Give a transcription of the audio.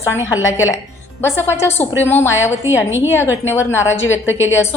हल्ला केलाय. बसपाच्या सुप्रीमो मायावती यांनीही या घटनेवर नाराजी व्यक्त केली असून.